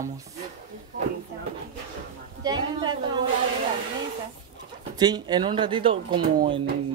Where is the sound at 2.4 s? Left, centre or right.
Centre.